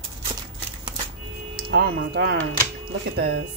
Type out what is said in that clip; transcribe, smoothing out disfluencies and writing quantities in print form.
Oh my God, look at this.